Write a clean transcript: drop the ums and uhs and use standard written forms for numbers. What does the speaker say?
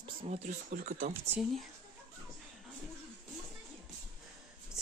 Посмотрю, сколько там в тени.